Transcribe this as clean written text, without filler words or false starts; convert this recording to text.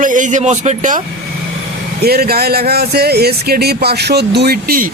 এই যে মসফেটটা, এর গায়ে লেখা আছে SKD 502T।